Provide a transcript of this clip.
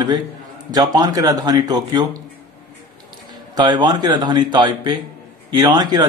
Japan की राजधानी Tokyo, Taiwan की राजधानी ताइपे, ईरान की।